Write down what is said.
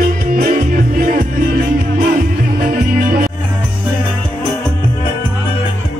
(no speech)